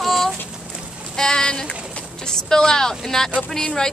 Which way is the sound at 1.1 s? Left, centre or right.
Centre.